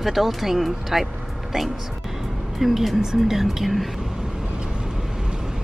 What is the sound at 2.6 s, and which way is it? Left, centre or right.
Speech, centre.